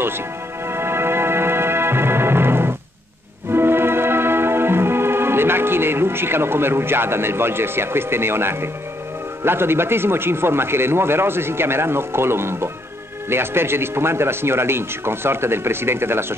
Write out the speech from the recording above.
Le macchine luccicano come rugiada nel volgersi a queste neonate. L'atto di battesimo ci informa che le nuove rose si chiameranno Colombo. Le asperge di spumante la signora Lynch, consorte del presidente della società.